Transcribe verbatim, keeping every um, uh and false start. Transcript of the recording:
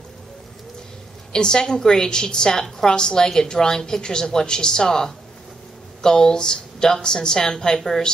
In second grade, she'd sat cross-legged drawing pictures of what she saw. Gulls, ducks and sandpipers,